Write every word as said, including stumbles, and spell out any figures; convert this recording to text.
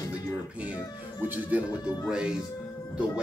The Europeans, which is dealing with the rays, the way.